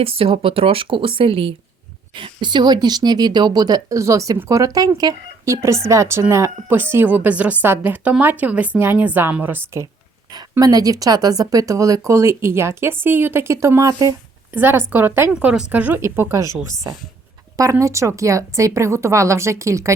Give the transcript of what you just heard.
Всього потрошку у селі. Сьогоднішнє відео буде зовсім коротеньке і присвячене посіву безрозсадних томатів весняні заморозки. Мене дівчата запитували, коли і як я сію такі томати. Зараз коротенько розкажу і покажу все. Парничок я цей приготувала вже кілька